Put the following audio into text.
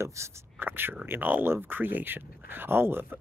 Of structure in all of creation, all of